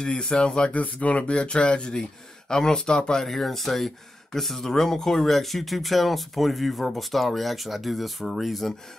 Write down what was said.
It sounds like this is going to be a tragedy. I'm going to stop right here and say this is the Real McCoy Reacts YouTube channel. It's a point of view, verbal style reaction. I do this for a reason.